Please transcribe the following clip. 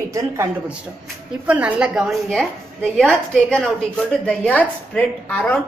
மீட்டர்னு கண்டுபிடிச்சிட்டோம். இப்போ நல்லா கவனிங்க. The earth taken out equal to the earth spread around.